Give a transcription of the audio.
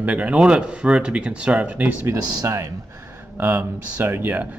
Bigger. In order for it to be conserved, it needs to be the same. So yeah.